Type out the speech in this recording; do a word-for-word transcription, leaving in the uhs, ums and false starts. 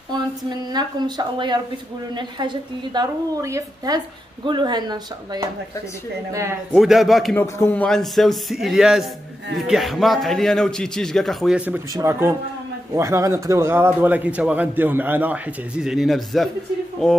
ونتمناكم ان شاء الله يا ربي تقولوا لنا الحاجات اللي ضرورية في الدهاز، قولوها لنا ان شاء الله يا ربي. ودابا كما قلت لكم ما غنساو السي الياس اللي كيحماق عليا أنا وتيتيش، قالك أخويا ياسين تمشي معكم وحنا غنقضيو الغرض، ولكن تا هو غنديوه معنا حيت عزيز علينا بزاف.